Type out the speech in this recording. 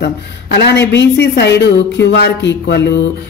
అలానే BC side క్యూఆర్కి equal.